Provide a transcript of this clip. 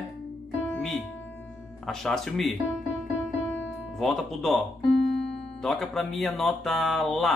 Mi. Achasse o Mi. Volta pro Dó. Toca pra mim a nota Lá.